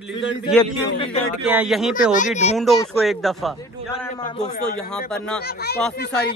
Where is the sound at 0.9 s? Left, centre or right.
Centre.